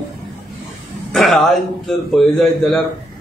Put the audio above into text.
आयज जर पळय जायत जाल्यार.